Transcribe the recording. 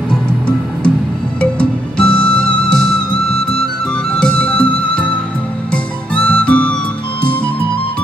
(no speech)